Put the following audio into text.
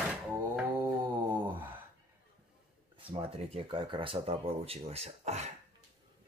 О, смотрите, какая красота получилась.